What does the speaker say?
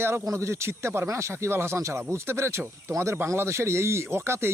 আরও কোনো কিছু ছিটতে পারবে না সাকিব আল হাসান ছাড়া, বুঝতে পেরেছো? তোমাদের বাংলাদেশের এই অকাতে।